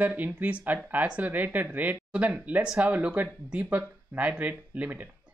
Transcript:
Increase at accelerated rate. So then let's have a look at Deepak Nitrite Limited.